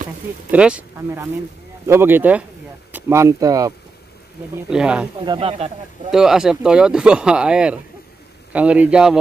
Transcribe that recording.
Terus? Kameramen. Oh begitu? Iya. Mantap. Jadi lihat. Nggak bakat. Tuh Asep Toyo tuh bawa air. Kang Rijal.